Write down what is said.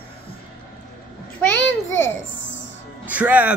Transis.